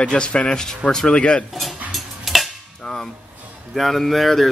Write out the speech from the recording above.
I just finished. Works really good. Down in there, there's